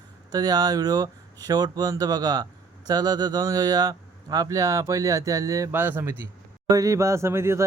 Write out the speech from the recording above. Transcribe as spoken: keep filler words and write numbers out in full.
तरी हा व्हिडिओ शेवटपर्यंत बघा. चला तर जाणून घेऊया आपल्या पहिली हाती आलेली बाजार समिती. पहिली बाजार समिती.